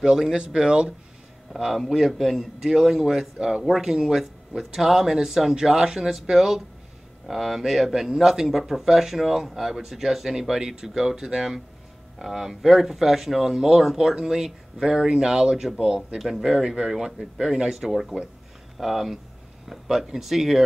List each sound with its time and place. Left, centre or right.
0.0 s speech: centre
1.6 s speech: centre
16.2 s speech: centre